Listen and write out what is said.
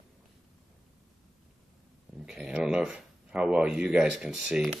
Okay, I don't know how well you guys can see.